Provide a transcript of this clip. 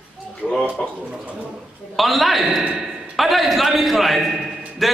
Unlike other Islamic rites, the